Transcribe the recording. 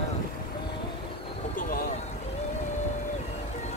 벚거가.